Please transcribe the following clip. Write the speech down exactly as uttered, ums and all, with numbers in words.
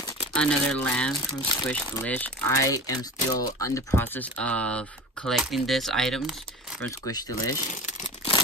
Another lamb from Squish Delish. I am still in the process of collecting these items from Squish Delish.